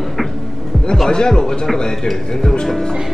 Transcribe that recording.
なんか味あるおばちゃんとか焼いてるより全然美味しかったです。